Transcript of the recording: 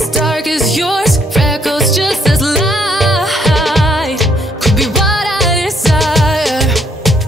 Dark as yours, freckles just as light. Could be what I desire.